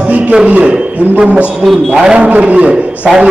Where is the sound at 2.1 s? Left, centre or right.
Right.